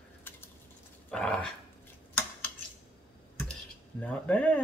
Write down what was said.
Ah, not bad.